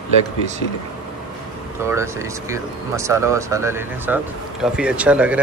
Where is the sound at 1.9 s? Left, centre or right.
Centre.